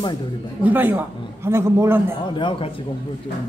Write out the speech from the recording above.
리바이가. 아, 나 그거 몰랐네. 아, 내하고 같이 공부했던.